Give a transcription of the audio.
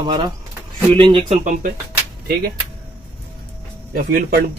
हमारा fuel injection pump है, ठीक है, या फ्यूल पंप।